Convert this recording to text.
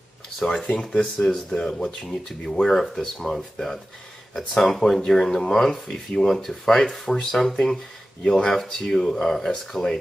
So I think this is what you need to be aware of this month, that at some point during the month, if you want to fight for something, you'll have to escalate.